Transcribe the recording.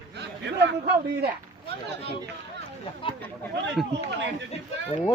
มือเข้าดีแท้ โอ้